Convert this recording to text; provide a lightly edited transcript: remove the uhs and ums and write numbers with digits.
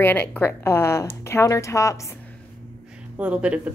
Granite countertops, a little bit of the